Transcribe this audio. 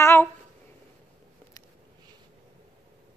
Ow.